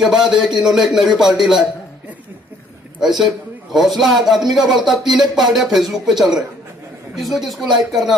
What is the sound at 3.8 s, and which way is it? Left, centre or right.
A man's voice, centre.